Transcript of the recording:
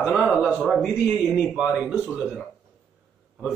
அதனால் அல்லாஹ் சொல்றான், விதியை எண்ணி பார் என்று சொல்லுகிறான். அப்ப